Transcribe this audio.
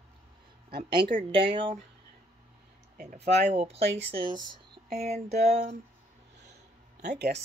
I'm anchored down in vital places, and I guess.